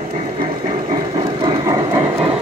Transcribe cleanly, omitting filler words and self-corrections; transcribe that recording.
(no speech)